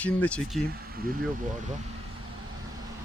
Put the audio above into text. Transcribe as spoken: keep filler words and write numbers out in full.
Şimdi de çekeyim. Geliyor bu arada.